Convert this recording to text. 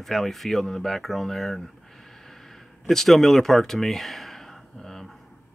Family Field in the background there, and it's still Miller Park to me.